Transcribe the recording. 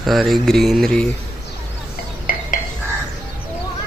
सारी ग्रीनरी।